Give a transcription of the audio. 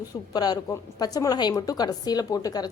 சூப்பராக இருக்கும். பச்சை மிளகாய் மட்டும் கடைசியில் போட்டு.